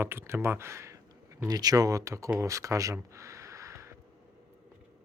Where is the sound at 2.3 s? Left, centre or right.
Right.